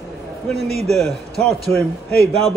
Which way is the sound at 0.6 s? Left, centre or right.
Right.